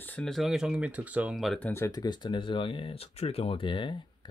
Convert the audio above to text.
스테인리스강의 종류 및 특성, 마르텐사이트계 스테인리스강의 석출 경화계.